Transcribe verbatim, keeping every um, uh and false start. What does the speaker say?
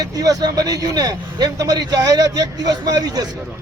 એક દિવસમાં બની ગયું ને એમ તમારી જાહેરાત એક દિવસમાં આવી જશે.